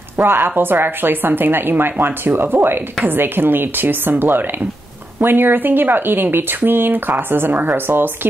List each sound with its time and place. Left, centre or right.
0.2 s speech: right